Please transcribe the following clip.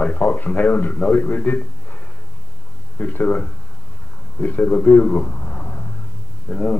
Play fox and hounds at night, we did. Used to have a bugle, you know.